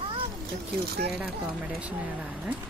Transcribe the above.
ഇത് QPയുടെ അക്കോമഡേഷനുകളാണ്.